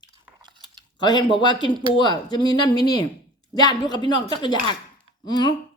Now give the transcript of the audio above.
เขาเห็นบอกว่ากินปูอ่ะจะมีนั่นมีนี่ญาติอยู่กับพี่น้องจักรยาก